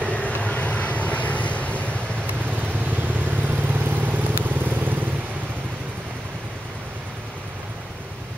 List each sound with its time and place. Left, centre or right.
0.0 s vehicle: left
2.6 s vehicle: right